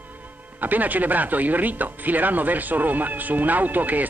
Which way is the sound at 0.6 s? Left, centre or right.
Right.